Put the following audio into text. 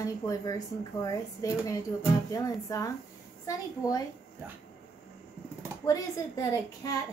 Sonnyboy verse and chorus. Today we're going to do a Bob Dylan song. Sonnyboy, Yeah. What is it that a cat